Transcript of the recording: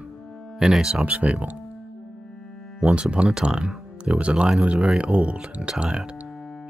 An Aesop's Fable. Once upon a time, there was a lion who was very old and tired.